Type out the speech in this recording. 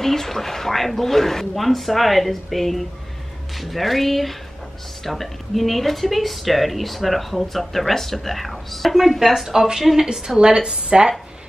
These require glue. One side is being very stubborn. You need it to be sturdy so that it holds up the rest of the house. Like, my best option is to let it set.